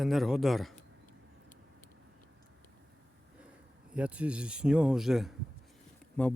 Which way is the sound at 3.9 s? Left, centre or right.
Centre.